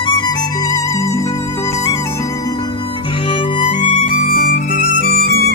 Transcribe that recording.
(no speech)